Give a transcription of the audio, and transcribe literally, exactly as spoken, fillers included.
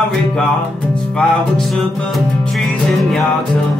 Regards, fireworks above trees and yards.